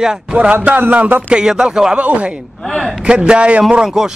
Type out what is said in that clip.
War haddaadnaan dadka iyo dalka waxba u hayn, ka daaya murankoo.